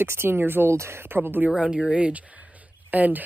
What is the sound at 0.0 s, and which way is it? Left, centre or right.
Speech, right.